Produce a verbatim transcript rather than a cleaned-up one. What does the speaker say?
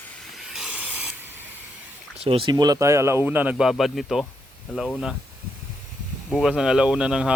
So simula tayo alauna, nagbabad nito. Alauna. Bukas ng alauna ng